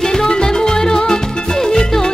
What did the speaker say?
Que no me muero, cielito.